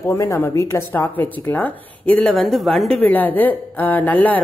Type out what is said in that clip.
எப்போவுமே நம்ம வீட்டில் ஸ்டாக் வச்சுக்கலாம். இதில் வந்து வண்டு விழாது, நல்லா.